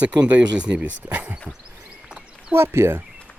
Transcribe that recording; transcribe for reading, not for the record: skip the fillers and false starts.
Sekundę już jest niebieska. Łapie.